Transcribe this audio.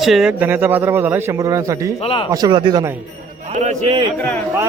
101 धन्याचा बाजारभाव झाला 100 रुपयांसाठी. अशोक जाती धना आहे. 1200.